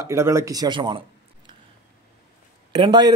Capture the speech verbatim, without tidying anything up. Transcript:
ഇടവേളയ്ക്ക് ശേഷമാണ്. രണ്ടായിരത്തി.